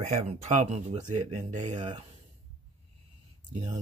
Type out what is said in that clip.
Having problems with it, and they, you know,